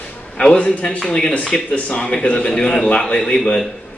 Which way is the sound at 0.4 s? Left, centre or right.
Left.